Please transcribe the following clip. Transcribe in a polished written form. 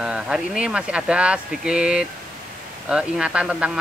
Hari ini masih ada sedikit ingatan tentang